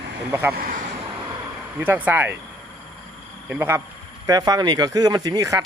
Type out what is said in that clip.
เห็นปะครับ อยู่ทางซ้าย เห็นปะครับ แต่ฝั่งนี้ก็คือมันสิมีคัด